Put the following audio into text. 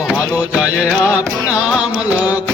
હાલો જાય આપના મલક.